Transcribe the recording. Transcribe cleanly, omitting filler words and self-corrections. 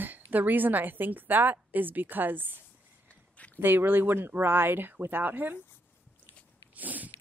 The reason I think that is because they really wouldn't ride without him.